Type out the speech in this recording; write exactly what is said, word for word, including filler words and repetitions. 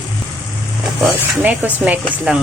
Tapos, mekos-mekos lang.